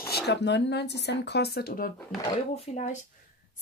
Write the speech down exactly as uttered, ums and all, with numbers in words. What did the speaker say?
Ich glaube, neunundneunzig Cent kostet oder ein Euro vielleicht.